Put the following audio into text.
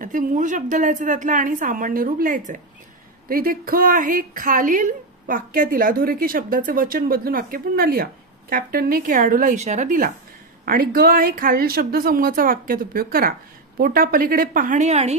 ते मूळ शब्द लिहायचं त्यातला आणि सामान्य रूप लिहायचंय. तर इथे ख आहे, खालील वाक्यातील अधोरेखित शब्दाचे वचन बदलून वाक्य पुन्हा लिहा. कॅप्टनने खेळाडूला इशारा दिला. आणि ग आहे, खालील शब्दसमूहाचा वाक्यात उपयोग करा. पोटापलीकडे पाहणे आणि